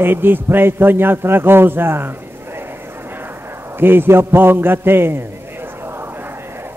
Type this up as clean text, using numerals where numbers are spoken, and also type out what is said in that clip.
E disprezzo ogni altra cosa che si opponga a te.